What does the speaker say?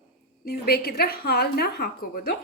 ನೀವು ಬೇಕಿದ್ರೆ ಹಾಲನ್ನ ಹಾಕೋಬೋದು.